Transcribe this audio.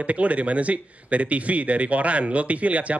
Politik lo dari mana sih? Dari TV, dari koran. Lo TV lihat siapa?